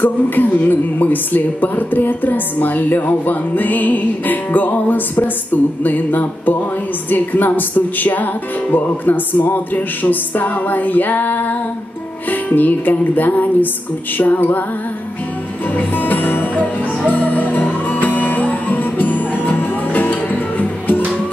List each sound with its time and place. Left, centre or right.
0.0 s a woman's voice: left
15.9 s music: left